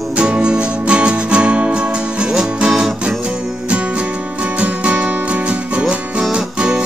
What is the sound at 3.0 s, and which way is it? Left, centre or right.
Music, right.